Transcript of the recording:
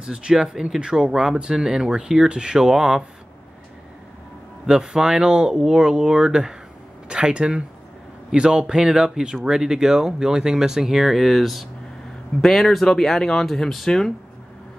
This is Jeff InControl Robinson, and we're here to show off the final Warlord Titan. He's all painted up, he's ready to go. The only thing missing here is banners that I'll be adding on to him soon.